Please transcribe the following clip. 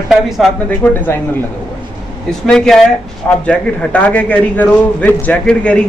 दुपट्टा भी साथ में देखो डिजाइनर लगा हुआ है। इसमें क्या है, आप जैकेट हटा के कैरी करो, with jacket carry.